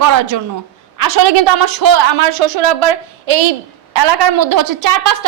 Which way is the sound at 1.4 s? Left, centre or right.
Right.